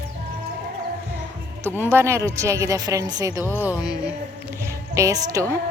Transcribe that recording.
ತುಂಬಾ ರುಚಿಯಾಗಿದೆ ಫ್ರೆಂಡ್ಸ್ ಇದು ಟೇಸ್ಟು.